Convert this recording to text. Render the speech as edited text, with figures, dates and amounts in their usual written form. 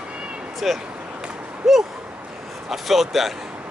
10. Woo! I felt that.